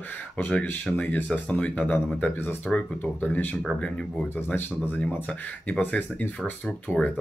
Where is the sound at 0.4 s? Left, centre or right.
Left.